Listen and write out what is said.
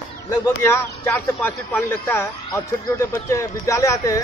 लगभग यहाँ 4 से 5 फीट पानी लगता है और छोटे छोटे बच्चे विद्यालय आते हैं।